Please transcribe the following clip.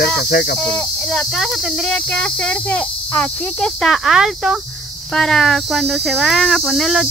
Cerca, cerca, por La casa tendría que hacerse aquí que está alto para cuando se vayan a poner los